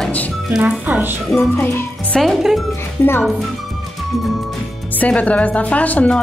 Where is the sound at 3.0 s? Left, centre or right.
Left.